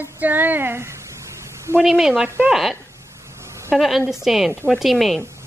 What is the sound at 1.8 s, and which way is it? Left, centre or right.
Speech, centre.